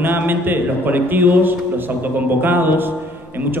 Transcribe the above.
Afortunadamente los colectivos, los autoconvocados, en muchos